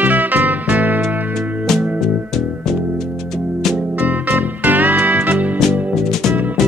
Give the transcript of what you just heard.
(no speech)